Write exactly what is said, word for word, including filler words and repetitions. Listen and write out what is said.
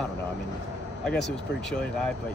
I don't know. I mean, I guess it was pretty chilly tonight, but.